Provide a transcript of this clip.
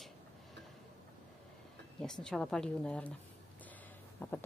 Я сначала полью, наверное, а потом.